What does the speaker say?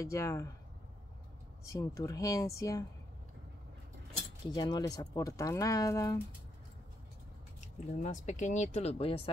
Ya sin turgencia, que ya no les aporta nada. Y los más pequeñitos los voy a estar